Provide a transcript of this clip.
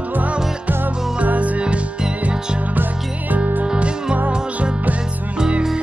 Подвалы облазили и чердаки, и, может быть, в них.